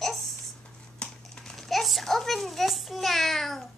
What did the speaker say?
Let's open this now.